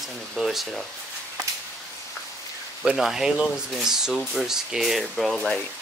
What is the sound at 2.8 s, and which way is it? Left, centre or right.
Speech, centre.